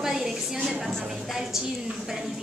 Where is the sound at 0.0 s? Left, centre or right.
Centre.